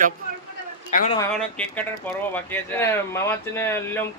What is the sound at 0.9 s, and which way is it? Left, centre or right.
Speech, left.